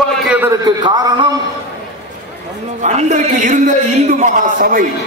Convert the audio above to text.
உருவாக்கியதற்கு காரணம் அன்றைக்கு இருந்த இந்து மகா சபை.